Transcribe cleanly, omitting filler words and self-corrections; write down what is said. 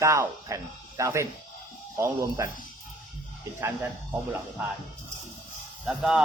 9 แผ่น 9 เส้น ของรวมกัน เป็นชั้นชั้นของบนหลังสะพาน แล้วก็